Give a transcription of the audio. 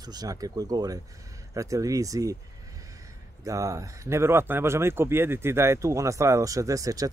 Stručnjake koji govore na televiziji da neverovatno, ne možemo niko ubijediti da je tu ona stajala 64.